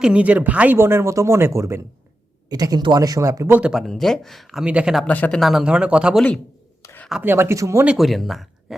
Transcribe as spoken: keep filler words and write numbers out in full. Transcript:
নিজের ভাই বোনের মতো মনে করবেন। এটা কিন্তু অনেক সময় আপনি বলতে পারেন যে আমি দেখেন আপনার সাথে নানান ধরনের কথা বলি, আপনি আবার কিছু মনে করেন না।